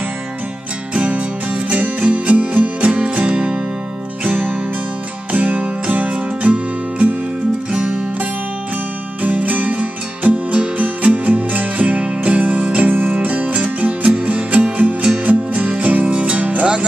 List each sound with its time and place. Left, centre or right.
0.9 s music: right
2.9 s music: right
4.2 s music: right
6.0 s music: right
9.2 s music: right
9.8 s music: right
12.9 s music: right